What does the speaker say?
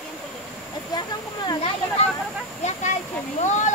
Es que ya son como las 10 de la tarde. Ya está el chimolo.